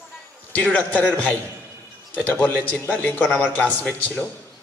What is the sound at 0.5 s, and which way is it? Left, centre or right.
A man's voice, left.